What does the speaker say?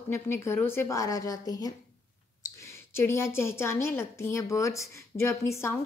अपने अपने घरों से बाहर आ जाते हैं, चिड़िया चहचहाने लगती हैं, बर्ड्स जो अपनी साउंड।